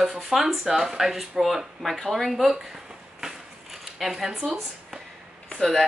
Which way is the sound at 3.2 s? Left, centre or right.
Centre.